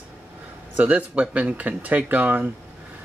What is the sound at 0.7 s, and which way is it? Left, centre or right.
Speech, right.